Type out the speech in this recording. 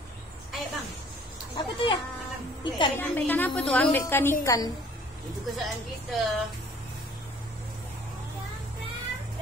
Ayo, Bang. Apa tu ya? Ikan. Ambilkan apa tu? Ambilkan ikan. Itu kesukaan kita.